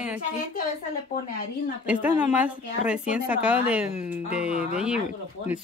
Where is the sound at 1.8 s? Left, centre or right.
Centre.